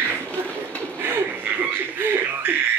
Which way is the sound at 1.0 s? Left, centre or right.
Right.